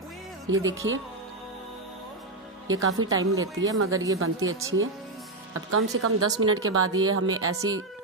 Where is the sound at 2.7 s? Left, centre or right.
Right.